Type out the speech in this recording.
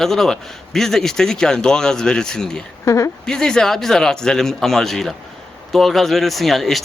Da var. Biz de istedik yani doğalgaz verilsin diye. Biz de ise biz de rahat edelim amacıyla. Doğalgaz verilsin yani.